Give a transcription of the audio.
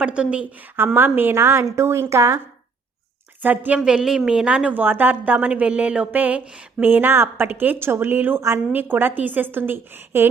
పడుతుంది. అమ్మ మీనా అంటూ ఇంకా సత్యం వెళ్ళి మీనాను ఓదార్దామని వెళ్ళేలోపే మీనా అప్పటికే చెవులీలు అన్నీ కూడా తీసేస్తుంది.